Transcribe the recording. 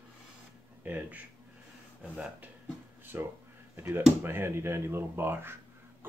edge and that. So I do that with my handy dandy little Bosch.